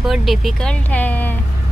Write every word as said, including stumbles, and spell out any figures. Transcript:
बहुत डिफिकल्ट है।